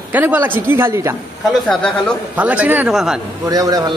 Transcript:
কেনেকুৱা লাগছে? কি খালি এতিয়া? খালো, চাহ তাহ খালো। ভাল লাগছে নে দোকানখন? বঢ়িয়া বঢ়িয়া, ভাল।